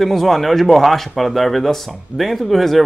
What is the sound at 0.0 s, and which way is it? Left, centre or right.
Speech, centre.